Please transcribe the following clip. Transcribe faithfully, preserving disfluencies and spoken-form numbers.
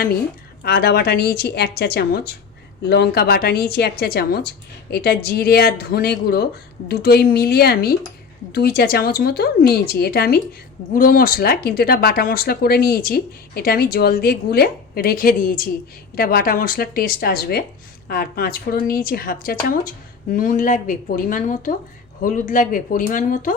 আমি আদা বাটা নিয়েছি এক চা চামচ, লঙ্কা বাটা নিয়েছি এক চা চামচ, এটা জিরে আর ধনে গুঁড়ো দুটোই মিলিয়ে আমি দুই চা চামচ মতো নিয়েছি। এটা আমি গুঁড়ো মশলা, কিন্তু এটা বাটা মশলা করে নিয়েছি। এটা আমি জল দিয়ে গুলে রেখে দিয়েছি, এটা বাটা মশলার টেস্ট আসবে। আর পাঁচ ফোড়ন নিয়েছি হাফ চা চামচ, নুন লাগবে পরিমাণ মতো, হলুদ লাগবে পরিমাণ মতো।